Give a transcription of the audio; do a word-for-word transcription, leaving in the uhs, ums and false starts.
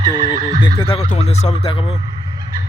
তো দেখতে থাকো, তোমাদের সবই দেখাবো।